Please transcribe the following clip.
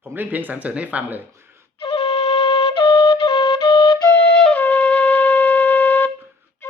ผมเล่นเพลงสรรเสริญให้ฟังเลย